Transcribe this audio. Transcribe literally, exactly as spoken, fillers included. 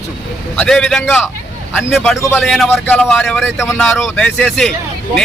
అదేవిధంగా అన్ని బడుగు బలహీన వర్గాల వారు ఎవరైతే ఉన్నారో దయచేసి.